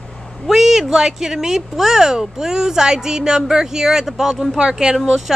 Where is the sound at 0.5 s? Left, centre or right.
Centre.